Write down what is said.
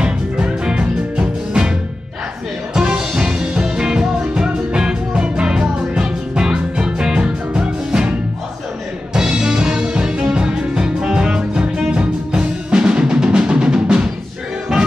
That's new. Lolly from the new world, by golly. And he's Also new. It's true.